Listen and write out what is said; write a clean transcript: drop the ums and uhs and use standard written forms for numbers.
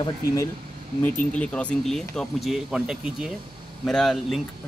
Female meeting के लिए, crossing के लिए, तो आप मुझे कांटेक्ट कीजिए। मेरा लिंक।